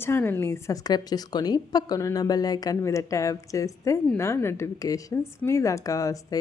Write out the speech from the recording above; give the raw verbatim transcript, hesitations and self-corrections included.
ఛానల్ని సబ్స్క్రైబ్ చేసుకొని పక్కనున్న బెల్ ఐకాన్ మీద ట్యాప్ చేస్తే నా నోటిఫికేషన్స్ మీ దాకా వస్తాయి.